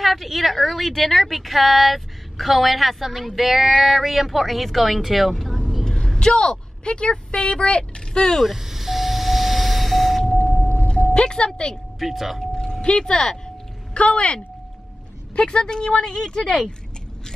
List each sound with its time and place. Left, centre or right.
0.0 s a woman's voice: centre
5.5 s vehicle: centre
5.9 s a sound: centre
6.1 s speech: left
8.4 s vehicle: centre
10.9 s speech: left
12.0 s a woman's voice: centre
12.9 s a woman's voice: left